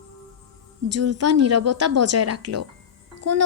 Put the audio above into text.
জুলফা নীরবতা বজায় রাখল, কোনো।